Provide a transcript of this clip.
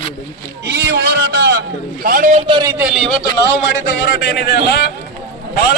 ಈ ಹೋರಾಟ ಕಾಣುವಂತ ರೀತಿಯಲ್ಲಿ ಇವತ್ತು ನಾವು ಮಾಡಿದ ಹೋರಾಟ ಏನಿದೆ ಅಲ್ಲ, ಬಹಳ.